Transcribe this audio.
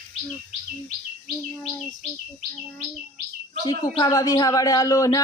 ચીકુ ખાવા વિહાવાળે હાલો. ના.